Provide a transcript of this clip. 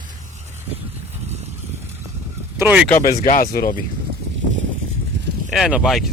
Trójka bez gazu robi. Nie no, bajki.